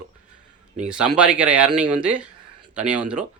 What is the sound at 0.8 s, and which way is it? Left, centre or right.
Speech, centre.